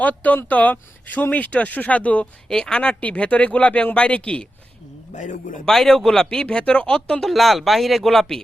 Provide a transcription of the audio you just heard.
অত্যন্ত সুমিষ্ট সুস্বাদু এই আনারটি ভেতরে গোলাপি এবং বাইরে কি? বাইরেও গোলাপি, ভেতরে অত্যন্ত লাল, বাহিরে গোলাপি।